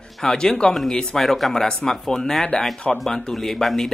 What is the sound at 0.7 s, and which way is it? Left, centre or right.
Speech, centre.